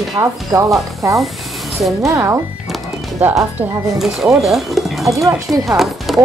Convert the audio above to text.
We have Gahlok Cow. So now that after having this order, I do actually have